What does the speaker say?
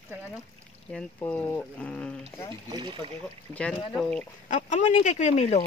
Yan po. Diyan po. Amo ning kay Kuya Milo.